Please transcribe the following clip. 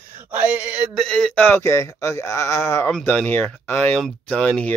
Okay, I'm done here. I am done here.